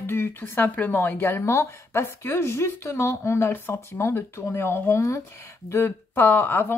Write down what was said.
Tout simplement également, parce que justement, on a le sentiment de tourner en rond, de pas avancer.